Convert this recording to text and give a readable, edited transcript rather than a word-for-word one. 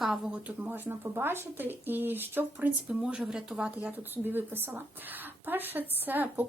Цікавого тут можна побачити і що, в принципі, може врятувати, я тут собі виписала. Перше, це